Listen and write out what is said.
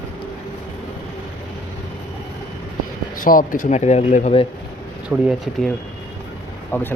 সব কিছু ম্যাটেরিয়ালগুলো এভাবে ছড়িয়ে ছিটিয়ে অগোছালো।